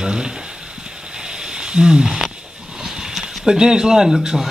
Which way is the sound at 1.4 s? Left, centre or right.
Right.